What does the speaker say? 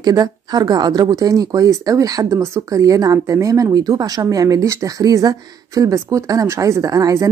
كده هرجع اضربه تاني كويس قوي لحد ما السكر ينعم تماما ويدوب، عشان ما يعمليش تخريزه في البسكوت. أنا مش عايزه ده، أنا عايزاه.